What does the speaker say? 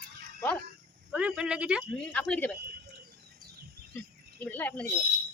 বল। বল, pen লেগেছে। এখন লেগে যাবে। এবারে এখন লেগে যাবে।